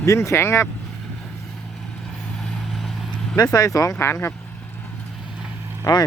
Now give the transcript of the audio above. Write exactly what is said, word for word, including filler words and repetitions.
ดินแข็งครับ ได้ใส่สองผานครับ เอาให้